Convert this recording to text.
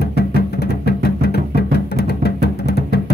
(no speech)